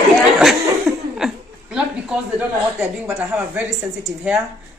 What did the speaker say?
Hair. Not because they don't know what they're doing, but I have a very sensitive hair.